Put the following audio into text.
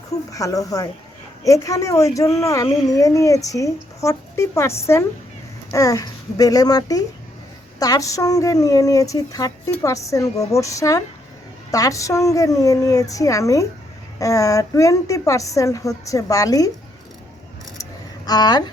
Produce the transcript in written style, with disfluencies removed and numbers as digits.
খুব ভালো হয়। এখানে ওই জন্য আমি নিয়ে নিয়েছি 40% বেলে মাটি, তার সঙ্গে নিয়ে নিয়েছি 30% গোবর সার, তার সঙ্গে নিয়ে নিয়েছি আমি 20% হচ্ছে বালি, আর।